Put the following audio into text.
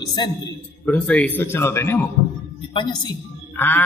Centri. Pero F-18 no tenemos. España sí. Ah.